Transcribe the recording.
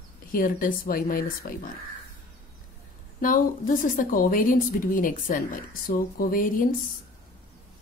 Here it is y minus y bar. Now this is the covariance between x and y. So covariance